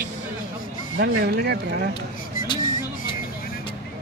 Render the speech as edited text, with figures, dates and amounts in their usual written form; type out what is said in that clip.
దాని లెవెల్ కట్టరా.